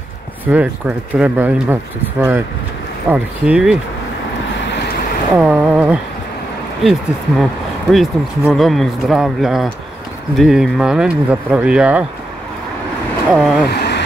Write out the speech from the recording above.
Sve koje treba imati u svojoj arhivi. U istom smo domu zdravlja di i Malen, zapravo ja.